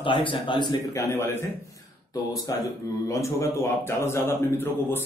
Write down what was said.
साप्ताहिक 47 लेकर के आने वाले थे, तो उसका जो लॉन्च होगा, तो आप ज्यादा से ज्यादा अपने मित्रों को वो।